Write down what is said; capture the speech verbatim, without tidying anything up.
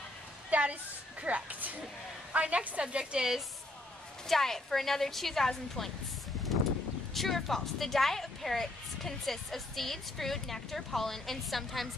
That is correct. Our next subject is diet for another two thousand points. True or false? The diet of parrots consists of seeds, fruit, nectar, pollen, and sometimes